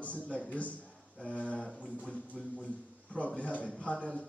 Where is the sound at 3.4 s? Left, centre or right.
Left.